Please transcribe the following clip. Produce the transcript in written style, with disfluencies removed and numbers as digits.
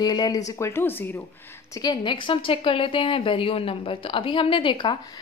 Del L is equal to 0। ठीक है, next हम चेक कर लेते हैं बेरियन नंबर। तो अभी हमने देखा